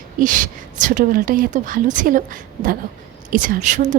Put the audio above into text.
ইস, ছোটোবেলাটাই এত ভালো ছিল। দাঁড়াও, এই চার সুন্দর।